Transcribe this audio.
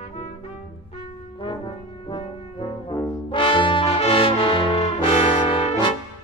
(no speech)